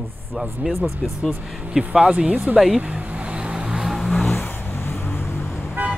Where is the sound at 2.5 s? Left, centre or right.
Centre.